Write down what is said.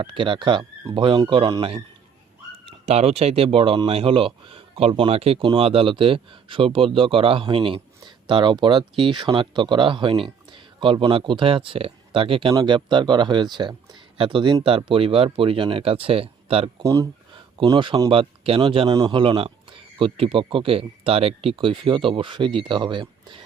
আটকে রাখা ভয়ঙ্কর অন্যায়। তারও চাইতে বড় অন্যায় হলো, কল্পনাকে কোনো আদালতে সোপর্দ করা হয়নি। তার অপরাধ কি শনাক্ত করা হয়নি। কল্পনা কোথায় আছে? তাকে কেন গ্রেপ্তার করা হয়েছে? এতদিন তার পরিবার পরিজনের কাছে তার কোনো সংবাদ কেন জানানো হলো না? কর্তৃপক্ষকে তার একটি কৈফিয়ত অবশ্যই দিতে হবে।